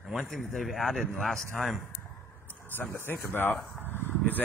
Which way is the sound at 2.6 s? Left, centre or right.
Left.